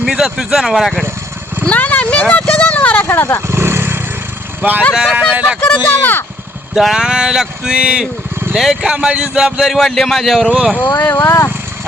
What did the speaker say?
मी जातो जनावराकडे. नाही नाही, मी जाते जनावराकडे आता. बाजार आणायला लागतोय, करत जावा. दळण आणायला लागतोय, लय कामाची जबाबदारी वाढली माझ्यावर हो. होय वा.